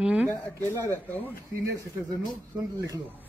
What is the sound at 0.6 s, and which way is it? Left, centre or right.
Speech, left.